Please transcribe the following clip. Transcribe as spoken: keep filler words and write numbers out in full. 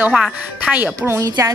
的话，它也不容易加。